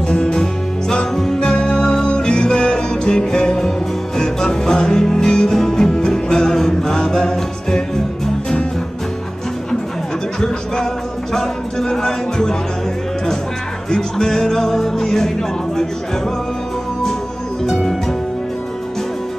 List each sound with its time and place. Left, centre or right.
0.1 s music: left
11.3 s music: centre
13.8 s music: centre
17.6 s music: centre